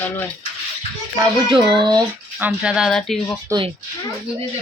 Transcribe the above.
चालू आहे. बाबू झोप. आमचा दादा टीव्ही बघतोय.